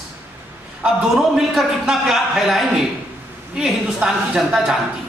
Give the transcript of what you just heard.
अब दोनों मिलकर कितना प्यार फैलाएंगे ये हिंदुस्तान की जनता जानती है।